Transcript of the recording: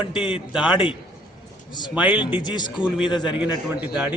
దాడి, smile Digi school మీద జరిగినటువంటి దాడి.